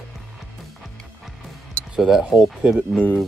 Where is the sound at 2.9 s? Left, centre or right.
Left.